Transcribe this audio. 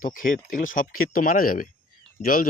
ক্ষেত, এগুলো সব ক্ষেত তো মারা যাবে, জল।